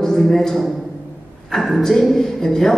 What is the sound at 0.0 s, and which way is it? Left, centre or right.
Speech, centre.